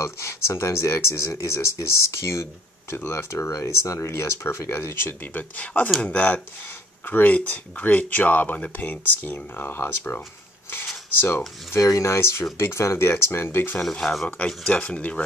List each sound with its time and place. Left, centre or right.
0.0 s speech: left
3.1 s speech: left
5.2 s speech: left
11.1 s speech: left
11.8 s speech: left
13.7 s speech: centre
14.7 s speech: left